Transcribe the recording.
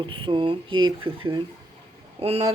Tutsun, yeyib kökün. Onları.